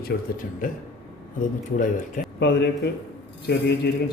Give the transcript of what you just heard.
കൊടുത്തിട്ടുണ്ട്. അതൊന്ന് ചൂടായി വരട്ടെ. അപ്പോൾ അതിലേക്ക് ചെറിയ ജീരകം.